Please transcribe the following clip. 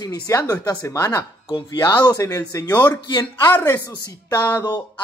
Iniciando esta semana, confiados en el Señor, quien ha resucitado.